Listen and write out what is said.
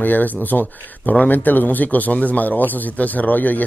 Ya ves, normalmente los músicos son desmadrosos y todo ese rollo, y